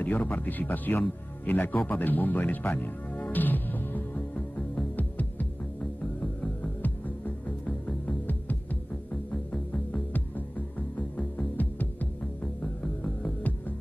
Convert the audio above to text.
Anterior participación en la Copa del Mundo en España.